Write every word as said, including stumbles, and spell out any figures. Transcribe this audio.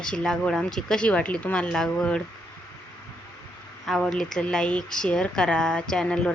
अशी लागवड आमची कशी वाटली तुम्हाला? लागवड आवडली तर लाईक, शेअर करा चॅनलवर.